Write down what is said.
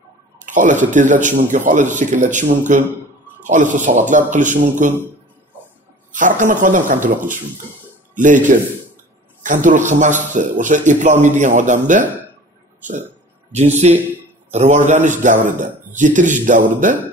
Xohlasa tezlatishi mumkin, xohlasa sekinlatishi mumkin, xohlasa soatlab qilishi mumkin. Har qanaqa odam kontrol qilishi mumkin. Lekin kontrol qilmasdi, o'sha eplolmaydigan odamda o'sha jinsiy rivojlanish davrida, yetilish davrida.